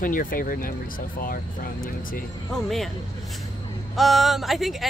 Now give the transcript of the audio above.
Been your favorite memory so far from UNT? Oh man. I think